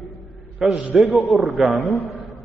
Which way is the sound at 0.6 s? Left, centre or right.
Centre.